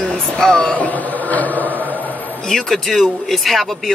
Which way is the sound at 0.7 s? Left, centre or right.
Left.